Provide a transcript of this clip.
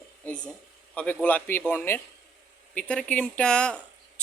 এই যে হবে গোলাপি বর্ণের, ভিতরে ক্রিমটা।